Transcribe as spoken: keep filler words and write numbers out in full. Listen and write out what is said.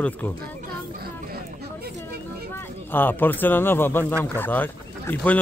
Krótku. A, porcelanowa bandamka, tak? I powinno